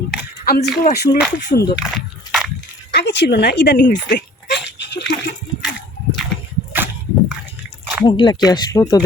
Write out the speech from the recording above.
আমাদের বাসনগুলো খুব সুন্দর, আগে ছিল না, ইদানিং হয়েছে। মহিলা কি আসলো তো?